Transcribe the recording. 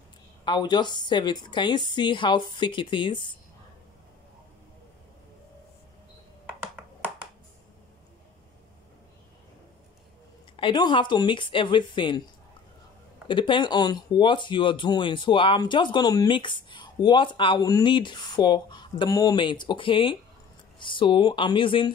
I will just serve it. Can you see how thick it is? I don't have to mix everything. It depends on what you are doing. So I'm just going to mix what I will need for the moment, okay? So I'm using